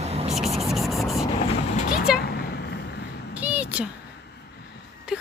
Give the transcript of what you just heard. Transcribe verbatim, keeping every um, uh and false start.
Кісь-кісь-кісь-кісь-кісь. Кітя! Кітя! Ти.